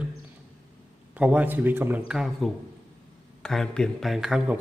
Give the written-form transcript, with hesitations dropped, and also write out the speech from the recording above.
เพราะว่าชีวิตกำลังก้าวสู่ การเปลี่ยนแปลงครั้งสำ